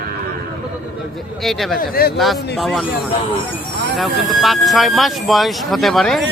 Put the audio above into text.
এই যে এইটা বেচা লাস্ট 52,000। এটাও কিন্তু 5-6 মাস বয়স হতে পারে।